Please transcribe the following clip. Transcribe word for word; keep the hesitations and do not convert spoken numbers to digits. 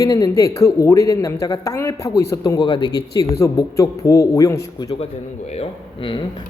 했는데 그 오래된 남자가 땅을 파고 있었던 거가 되겠지. 그래서 목적 보어 오형식 구조가 되는 거예요. 음.